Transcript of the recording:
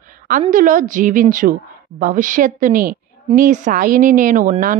అందులో జీవించు. భవిష్యత్తుని నీ సాయిని నేను ఉన్నాను.